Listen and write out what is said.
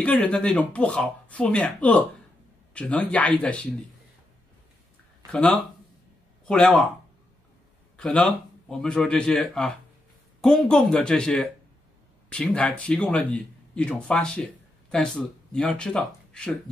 个人的那种不好、负面、恶，只能压抑在心里。可能互联网，可能我们说这些公共的这些平台提供了你一种发泄，但是你要知道是。